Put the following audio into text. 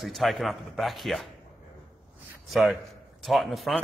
Taken up at the back here. So tighten the front.